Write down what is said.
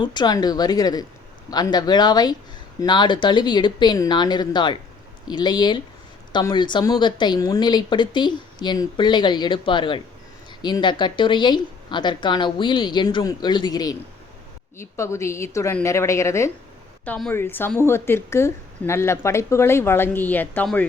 நூற்றாண்டு வருகிறது. அந்த விழாவை நாடு தழுவி எடுப்பேன் நானிருந்தால். இல்லையேல் தமிழ் சமூகத்தை முன்னிலைப்படுத்தி என் பிள்ளைகள் எடுப்பார்கள். இந்த கட்டுரையை அதற்கான உயில் என்றும் எழுதுகிறேன். இப்பகுதி இத்துடன் நிறைவடைகிறது. தமிழ் சமூகத்திற்கு நல்ல படைப்புகளை வழங்கிய தமிழ்.